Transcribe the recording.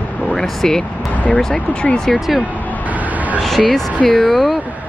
But we're gonna see. They recycle trees here too. She's cute.